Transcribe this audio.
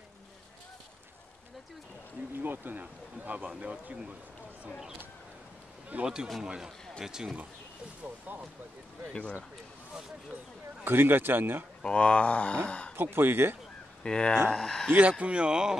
이거 어떠냐? 한번 봐봐. 내가 찍은 거. 이거 어떻게 보는 거냐? 내가 찍은 거. 이거야. 그림 같지 않냐? 와. 어? 폭포 이게? 이야. 어? 이게 작품이야.